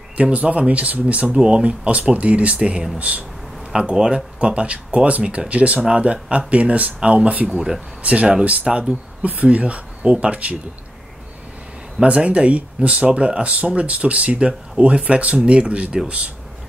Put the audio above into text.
Temos novamente a submissão do homem aos poderes terrenos. Agora, com a parte cósmica direcionada apenas a uma figura, seja ela o Estado, o Führer ou o partido. Mas ainda aí nos sobra a sombra distorcida ou o reflexo negro de Deus.